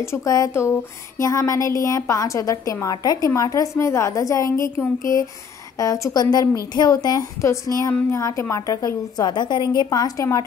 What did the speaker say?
चुका है। तो यहाँ मैंने लिए हैं 5 अदद टमाटर। टमाटर इसमें ज़्यादा जाएंगे क्योंकि चुकंदर मीठे होते हैं, तो इसलिए हम यहाँ टमाटर का यूज़ ज़्यादा करेंगे। 5 टमाटर।